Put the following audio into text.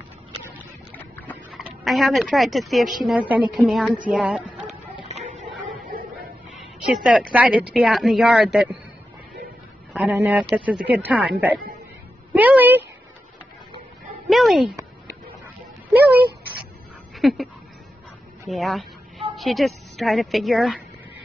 I haven't tried to see if she knows any commands yet. She's so excited to be out in the yard that I don't know if this is a good time, but Millie! Millie! Millie! Yeah, she just trying to figure.